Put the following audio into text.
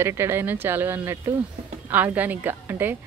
అయినా చాలు అన్నట్టు ఆర్గానిక్గా, అంటే.